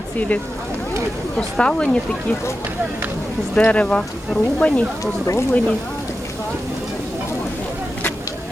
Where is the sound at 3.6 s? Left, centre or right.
Centre.